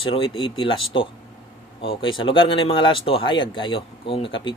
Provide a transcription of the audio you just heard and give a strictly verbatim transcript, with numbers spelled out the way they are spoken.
zero eight eighty Lasto. Okay, sa lugar nga ni mga lasto, hayag kayo kung nakapik.